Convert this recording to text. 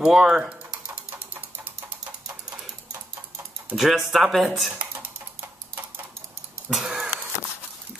War. Andrea, stop it!